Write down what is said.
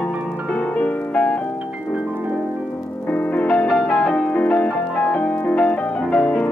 (no speech)